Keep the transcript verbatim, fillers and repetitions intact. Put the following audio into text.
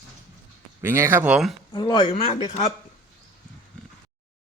เป็นไงครับผม อร่อยมากเลยครับ